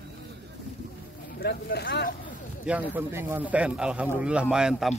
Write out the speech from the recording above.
Yang penting konten, alhamdulillah main.